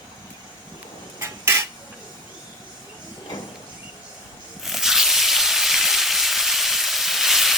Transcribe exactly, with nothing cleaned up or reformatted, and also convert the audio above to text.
(no speech)